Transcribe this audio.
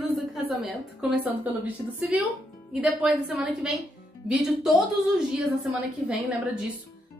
Do casamento, começando pelo vestido civil e depois na semana que vem, vídeo todos os dias na semana que vem, lembra disso.